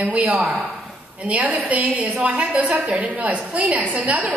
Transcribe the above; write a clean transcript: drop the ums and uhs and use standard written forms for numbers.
And we are. And the other thing is, oh, I had those up there. I didn't realize. Kleenex, another